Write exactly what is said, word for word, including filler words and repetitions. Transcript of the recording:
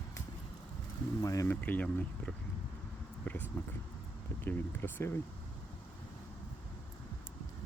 Має неприємний трохи присмак. Такий він красивий.